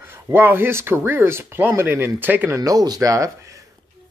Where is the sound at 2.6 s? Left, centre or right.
Right.